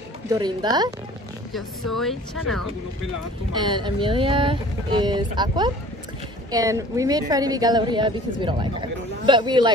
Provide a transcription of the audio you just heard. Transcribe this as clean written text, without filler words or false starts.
Dorinda. Yo soy Chanel. And Amelia is Aqua. And we made Freddie be Galleria because we don't like her. But we like